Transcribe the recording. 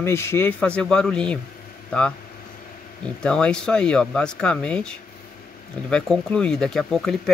Mexer e fazer o barulhinho, tá? Então é isso aí, ó. Basicamente ele vai concluir. Daqui a pouco ele pega.